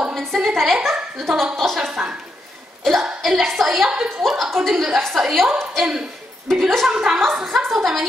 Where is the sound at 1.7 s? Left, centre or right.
Centre.